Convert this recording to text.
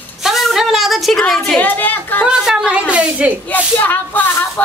सबेर उठे वाला आदत ठीक रहै छै, कोनो काम नहि होइत रहै छै। एते हप हप।